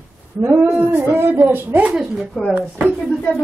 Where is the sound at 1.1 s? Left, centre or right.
Right.